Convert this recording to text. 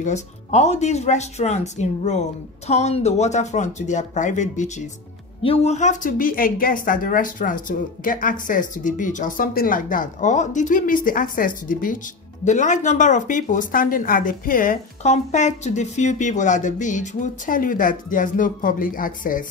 Because all these restaurants in Rome turn the waterfront to their private beaches. You will have to be a guest at the restaurants to get access to the beach or something like that. Or did we miss the access to the beach? The large number of people standing at the pier compared to the few people at the beach will tell you that there's no public access.